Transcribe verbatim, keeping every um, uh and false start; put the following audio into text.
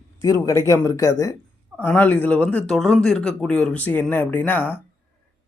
தீர்வு கிடைக்காம இருக்காது. ஆனால் இதில் வந்து தொடர்ந்து இருக்கக்கூடிய ஒரு விஷயம் என்ன அப்படின்னா,